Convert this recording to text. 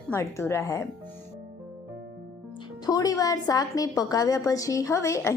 મળતું રહે. થોડીવાર શાકને પકાવ્યા પછી હવે.